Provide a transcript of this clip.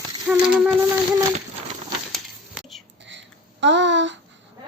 Hemen hemen hemen hemen. Aa.